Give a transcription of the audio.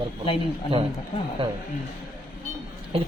Lining. ಇದು.